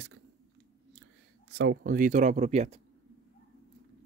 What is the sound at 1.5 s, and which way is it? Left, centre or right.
Speech, right.